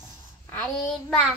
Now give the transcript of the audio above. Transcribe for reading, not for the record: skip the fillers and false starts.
Alba.